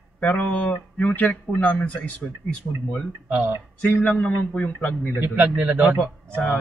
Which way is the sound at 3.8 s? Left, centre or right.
Centre.